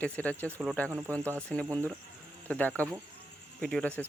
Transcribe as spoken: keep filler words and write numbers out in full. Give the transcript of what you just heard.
Set আছে, ষোলোটা এখনও পর্যন্ত আসেনি বন্ধুরা, তো দেখাবো ভিডিওটা শেষ।